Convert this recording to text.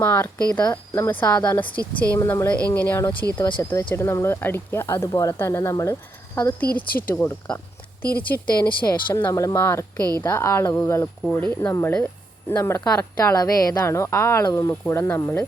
Mark ചെയ്ത നമ്മൾ സാധാരണ സ്റ്റിച്ച് ചെയ്യുമ്പോൾ നമ്മൾ എങ്ങനെയാണോ ചീത്ത വശത്ത് വെച്ചിട്ട് നമ്മൾ അടിക്കുക, അതുപോലെ തന്നെ നമ്മൾ അത് തിരിച്ചിട്ട് കൊടുക്കുക. തിരിച്ചിട്ടതിന് ശേഷം നമ്മൾ മാർക്ക് ചെയ്ത അളവുകൾ കൂടി നമ്മൾ നമ്മുടെ കറക്റ്റ് അളവ് ഏതാണോ ആ അളവും കൂടെ നമ്മൾ.